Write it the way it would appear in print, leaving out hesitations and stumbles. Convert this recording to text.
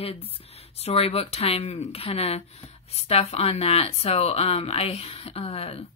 Kids storybook time kind of stuff on that. So I